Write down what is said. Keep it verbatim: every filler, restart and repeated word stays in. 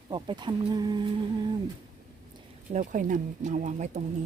ออกไปทำงาน แล้วค่อยนำมาวางไว้ตรงนี้